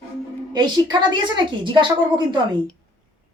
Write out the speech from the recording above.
এই শিক্ষাটা দিয়েছে নাকি? জিজ্ঞাসা করবো কিন্তু আমি।